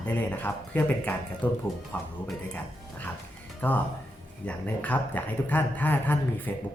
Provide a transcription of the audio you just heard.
ได้เลยนะครับ เพื่อเป็นการกระตุ้นภูมิความรู้ไปด้วยกันนะครับ ก็อย่างหนึ่งครับอยากให้ทุกท่านถ้าท่านมี Facebook